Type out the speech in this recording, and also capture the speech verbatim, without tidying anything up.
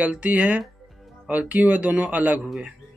गलती है और क्यों वे दोनों अलग हुए।